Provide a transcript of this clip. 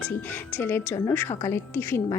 ছেলের জন্য সকালের টিফিন।